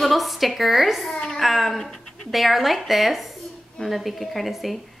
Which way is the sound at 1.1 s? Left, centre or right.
Centre.